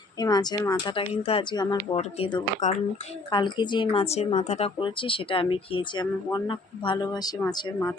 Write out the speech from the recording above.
এই মাছের মাথাটা কিন্তু আজকে আমার বরকে দেবো, কারণ কালকে যে মাছের মাথাটা করেছি সেটা আমি খেয়েছি। আমার বর না খুব ভালোবাসে মাছের মাথা।